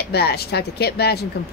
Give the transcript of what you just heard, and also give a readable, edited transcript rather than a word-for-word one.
Bash. Talk to Kitbash and complete.